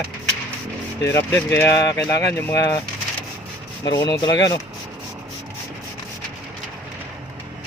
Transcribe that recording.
Hirap din, kaya kailangan yung mga marunong talaga, no.